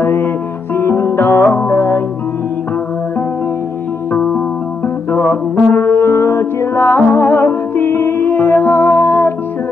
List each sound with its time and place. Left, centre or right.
0.0 s music: left
4.8 s music: left
6.8 s music: centre